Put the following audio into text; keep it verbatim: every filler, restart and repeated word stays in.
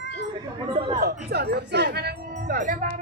Saan? Saan? Saan?